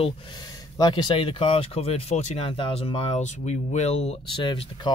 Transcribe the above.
Like I say, the car's covered 49,000 miles. We will service the car.